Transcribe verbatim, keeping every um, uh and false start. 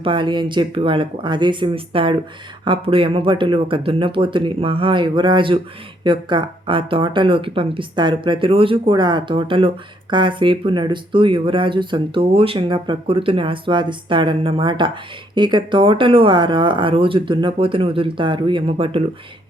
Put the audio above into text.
పంపాలి అని చెప్పి వాళ్ళకు ఆదేశం ఇస్తాడు. అప్పుడు యమభటులు ఒక దున్నపోతుని మహా యువరాజు యొక్క ఆ తోటలోకి పంపిస్తారు. ప్రతిరోజు కూడా ఆ తోటలో కాసేపు నడుస్తూ యువరాజు సంతోషంగా ప్రకృతిని ఆస్వాదిస్తాడన్నమాట. ఇక తోటలో ఆ ఆ రోజు దున్నపోతుని వదులుతారు యమభటులు.